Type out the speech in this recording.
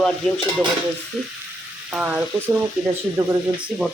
আর ডিম সিদ্ধ বসাইছি, আর কচুরমুখিটা সিদ্ধ করে ফেলছি।